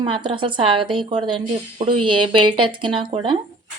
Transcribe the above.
మాత్రం అసలు సాగదీయకూడదండి. ఎప్పుడు ఏ బెల్ట్ అతికినా కూడా.